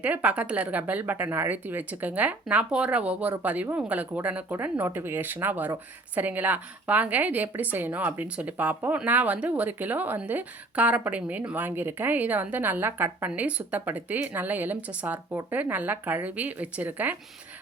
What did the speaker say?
பக்கத்தில் இருக்க பெல் பட்டனை அழுத்தி வச்சுக்கோங்க. நான் போடுற ஒவ்வொரு பதிவும் உங்களுக்கு உடனுக்குடன் நோட்டிஃபிகேஷனாக வரும். சரிங்களா? வாங்க இது எப்படி செய்யணும் அப்படின்னு சொல்லி பார்ப்போம். நான் வந்து 1 கிலோ வந்து காரப்பொடி மீன் வாங்கியிருக்கேன். இதை வந்து நல்லா கட் பண்ணி சுத்தப்படுத்தி நல்லா எலுமிச்சை சாறு போட்டு நல்லா கழுவி வச்சுருக்கேன்.